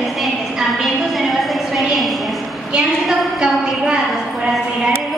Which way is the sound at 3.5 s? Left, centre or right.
Centre.